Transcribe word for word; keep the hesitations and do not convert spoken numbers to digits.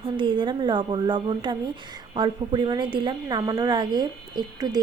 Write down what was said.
এখন দিয়ে দিলাম লবণ। লবণটা আমি অল্প পরিমাণে দিলাম, নামানোর আগে একটু।